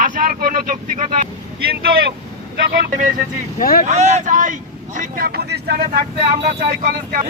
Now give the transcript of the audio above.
আসার কোনো যৌক্তিকতা, কিন্তু যখন নেমে এসেছি, আমরা চাই শিক্ষা প্রতিষ্ঠানে থাকতে, আমরা চাই কলেজ।